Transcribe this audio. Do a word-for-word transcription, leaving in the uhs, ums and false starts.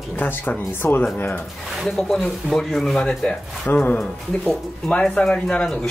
確かにそうだね。でここにボリュームが出て、うん、でこう前下がりならぬ。